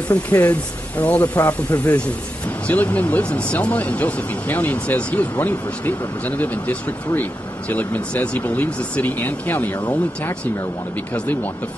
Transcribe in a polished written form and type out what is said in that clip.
From kids and all the proper provisions. Seligman lives in Selma in Josephine County and says he is running for state representative in District 3. Seligman says he believes the city and county are only taxing marijuana because they want the